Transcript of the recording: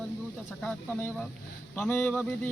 बन्धु च सखा त्वमेव त्वमेव।